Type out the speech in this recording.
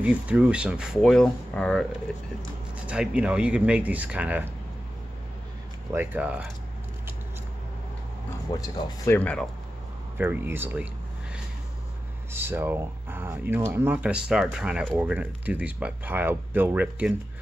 If you threw some foil or type, you know, you could make these kind of like what's it called, Flaremetal, very easily. So you know, I'm not going to start trying to organize, do these by pile. Bill Ripken.